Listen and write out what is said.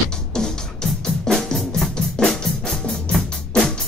(no speech)